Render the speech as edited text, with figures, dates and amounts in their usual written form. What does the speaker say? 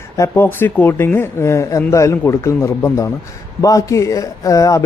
Epoxy coating എന്തായാലും കൊടുക്കൽ നിർബന്ധമാണ്. ബാക്കി.